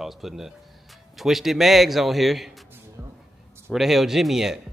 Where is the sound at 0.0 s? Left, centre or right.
Centre.